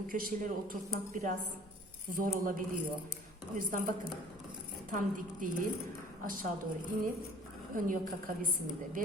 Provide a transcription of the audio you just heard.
Köşeleri oturtmak biraz zor olabiliyor. O yüzden bakın, tam dik değil, aşağı doğru inip ön yaka kavisimi de.